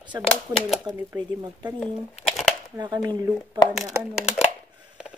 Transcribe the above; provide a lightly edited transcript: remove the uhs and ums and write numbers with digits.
Sa balcony lang kami pwede magtanim. Wala kaming lupa na ano.